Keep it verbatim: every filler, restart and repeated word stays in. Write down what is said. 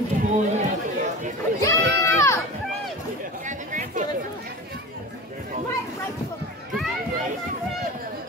Yeah!